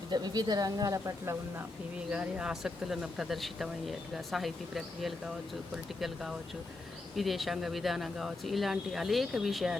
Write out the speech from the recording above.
వివిధ రంగాల పట్ల ఉన్న పివి గారి ఆసక్తులను ప్రదర్శితమయ్యేట్టుగా సాహితీ ప్రక్రియలు కావచ్చు, పొలిటికల్ కావచ్చు, విదేశాంగ విధానం కావచ్చు, ఇలాంటి అనేక విషయాలు.